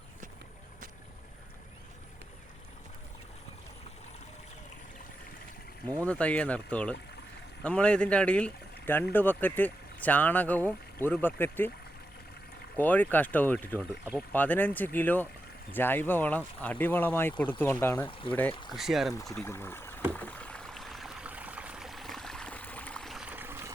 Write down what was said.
3 തയ്യേ നിർത്തുള്ളൂ. നമ്മൾ ഇതിന്റെ അടിയിൽ 2 ബക്കറ്റ് ചാണകവും 1 ബക്കറ്റ് കോഴിക്കാഷ്ടവും ഇട്ടിട്ടുണ്ട്. അപ്പോൾ 15 കിലോ ജൈവവളം അടിവളമായി കൊടുത്തുകൊണ്ടാണ് ഇവിടെ കൃഷി ആരംഭിച്ചിരിക്കുന്നത്.